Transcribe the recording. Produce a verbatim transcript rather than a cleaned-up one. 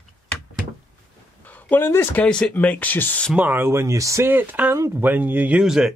Well, in this case, it makes you smile when you see it and when you use it.